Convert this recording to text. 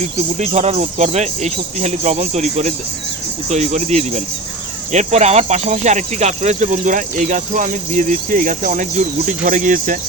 গুটি ঝরা রোধ করবে এই শক্তিশালী দ্রবণ তৈরি করে দিয়ে দিবেন। এরপরে আমার পাশাপাশি আরেকটি গাছ রয়েছে বন্ধুরা, এই গাছও আমি দিয়ে দিচ্ছি। এই গাছে অনেক গুটি ঝরে গিয়েছে।